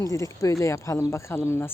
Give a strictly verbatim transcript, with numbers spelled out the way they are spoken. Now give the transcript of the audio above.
Şimdilik böyle yapalım, bakalım nasıl.